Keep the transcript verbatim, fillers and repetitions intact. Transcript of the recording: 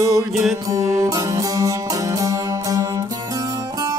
Yol getir.